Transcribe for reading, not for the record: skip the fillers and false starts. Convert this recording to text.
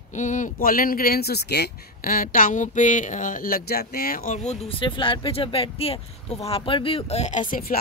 Pollen grains उसके टांगों पे लग जाते हैं और वो दूसरे फ्लावर पे जब बैठती है तो वहाँ पर भी ऐसे।